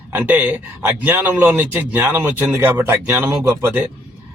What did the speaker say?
అంటే అజ్ఞానంలో నుంచి జ్ఞానం వచ్చింది కాబట్టి అజ్ఞానము గొప్పదే.